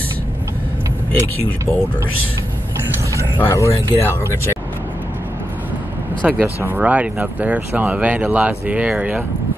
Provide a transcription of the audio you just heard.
Big, huge boulders. All right, we're gonna get out. We're gonna check. Looks like there's some writing up there. Someone vandalized the area.